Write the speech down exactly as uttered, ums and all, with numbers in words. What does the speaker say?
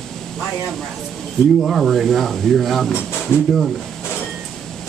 I am rascal. You are right now. You're happening. You're doing it.